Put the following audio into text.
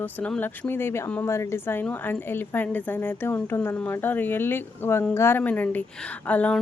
చూస్తున్నాం. లక్ష్మీదేవి అమ్మవారి design and elephant design అయితే ఉంటుందన్నమాట. రియల్లీ బంగారమేనండి అలా.